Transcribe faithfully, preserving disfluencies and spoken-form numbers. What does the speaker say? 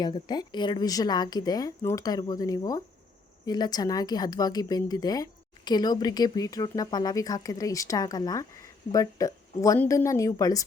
ಆಗುತ್ತೆ. ಎರಡು ವಿಷಲ್ ಆಗಿದೆ, ನೋಡ್ತಾ ಇರ್ಬೋದು ನೀವು. ಎಲ್ಲ ಚೆನ್ನಾಗಿ ಹದವಾಗಿ ಬೆಂದಿದೆ. ಕೆಲವೊಬ್ಬರಿಗೆ ಬೀಟ್ರೂಟ್ನ ಪಲಾವಿಗೆ ಹಾಕಿದರೆ ಇಷ್ಟ ಆಗಲ್ಲ, ಬಟ್ ಒಂದನ್ನು ನೀವು ಬಳಸ್.